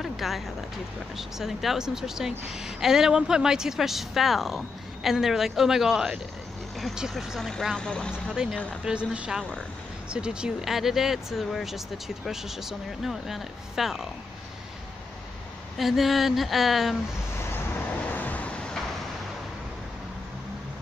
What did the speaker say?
A guy have that toothbrush? So I think that was interesting. And then at one point my toothbrush fell, and then they were like, oh my god, her toothbrush was on the ground, blah, blah. I was like, how they know that? But it was in the shower. So did you edit it so where it's just the toothbrush is just on the ground? No, man, it fell. And then